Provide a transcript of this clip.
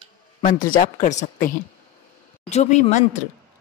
मंत्र जाप कर सकते हैं। जो भी मंत्र।